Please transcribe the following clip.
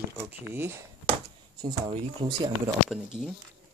Okay, since I already closed it, I'm gonna open again.